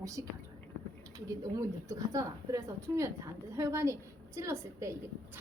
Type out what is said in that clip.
못 식혀줘요. 이게 너무 납득하잖아. 그래서 충혈이 잘 안 돼서 혈관이 찔렀을 때 이게.